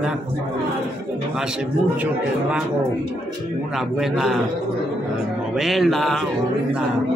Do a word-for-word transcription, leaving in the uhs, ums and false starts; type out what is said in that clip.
Hace mucho que no hago una buena novela o una.